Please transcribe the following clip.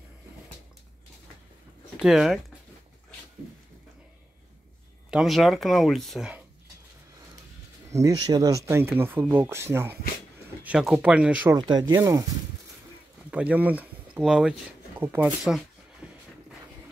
Так. Там жарко на улице. Видишь, я даже Танькину футболку снял. Сейчас купальные шорты одену. Пойдем мы плавать, купаться.